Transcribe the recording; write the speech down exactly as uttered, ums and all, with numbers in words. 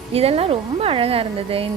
இதெல்லாம் ரொம்ப அழகாக இருந்தது.